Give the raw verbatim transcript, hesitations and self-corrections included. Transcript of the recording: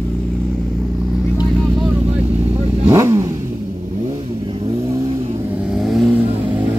We like our motorbikes first.